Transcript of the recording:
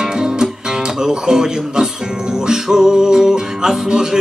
Мы уходим на сушу, отслужив.